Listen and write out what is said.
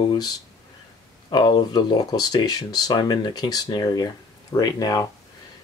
All of the local stations. So I'm in the Kingston area right now.